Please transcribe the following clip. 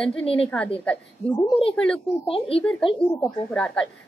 என்று நினைக்காதீர்கள். விதிமுறைகளுக்குள் தான் இவர்கள் இருக்க போகிறார்கள்.